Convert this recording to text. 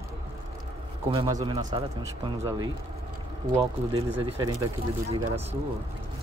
Como é mais ou menos a sala, tem uns panos ali. O óculos deles é diferente daquele do de Igaraçu.